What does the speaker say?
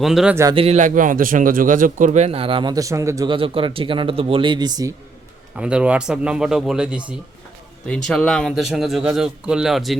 বন্ধুরা, যাদেরই লাগবে আমাদের সঙ্গে যোগাযোগ করবেন। আর আমাদের সঙ্গে যোগাযোগ করার ঠিকানাটা তো বলেই দিছি, আমাদের হোয়াটসঅ্যাপ নাম্বারটাও বলে দিছি। তো ইনশাল্লাহ আমাদের সঙ্গে যোগাযোগ করলে অরিজিনাল।